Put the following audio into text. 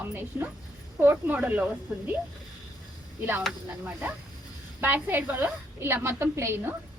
Combination coat మోడల్లో వస్తుంది. ఇలా ఉంటుంది అనమాట. బ్యాక్ సైడ్ కూడా ఇలా మొత్తం ప్లెయిన్.